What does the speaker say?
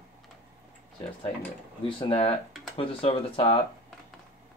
Just tighten it, loosen that, put this over the top.